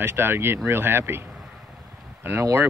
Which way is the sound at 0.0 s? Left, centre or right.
Right.